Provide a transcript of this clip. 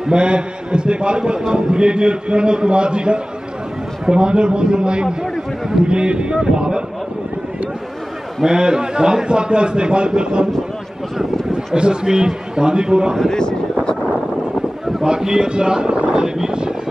मैं इस्तेकबाल करता हूँ ब्रिगेडियर प्रणव कुमार जी का, कमांडर 109 ब्रिगेड बाबर। मैं जाहिद साहब का इस्तेकबाल करता हूँ, एसएसपी बांदीपोरा। बाकी अफसरान हमारे बीच।